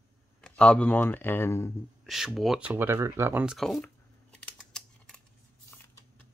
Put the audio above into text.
Arbimon and Schwartz, or whatever that one's called.